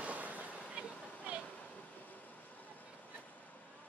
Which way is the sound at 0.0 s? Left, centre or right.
Right.